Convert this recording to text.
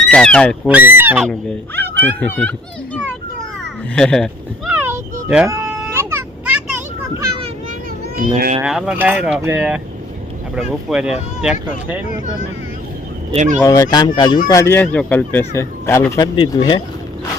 ખાય પૂરું ખાનું બે. હે? ને હાલો ડાયરો, હવે આપણે બપોરે ટ્રેક્ટર ફેરવું હતું ને, એનું હવે કામકાજ ઉપાડીએ. જો કલ્પેશે ચાલુ કરી દીધું છે.